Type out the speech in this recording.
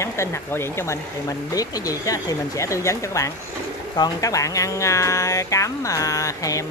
Nhắn tin hoặc gọi điện cho mình thì mình biết cái gì thì mình sẽ tư vấn cho các bạn. Còn các bạn ăn cám mà hèm.